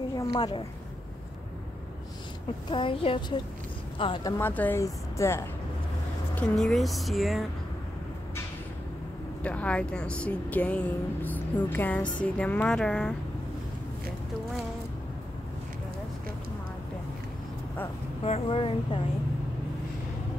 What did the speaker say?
Your mother. Okay, oh, the mother is there. Can you guys see it? The hide and seek games. Who can see the mother? Get the win. Okay, let's go to my bed. Oh, where is me?